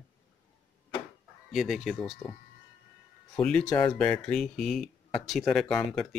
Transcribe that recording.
ये देखिए दोस्तों, fully charge battery ही अच्छी तरह काम करती।